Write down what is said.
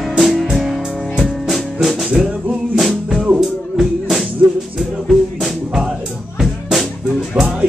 The devil you know is the devil you hide. The